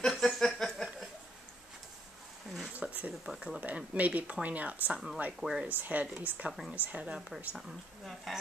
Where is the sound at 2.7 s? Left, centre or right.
Right.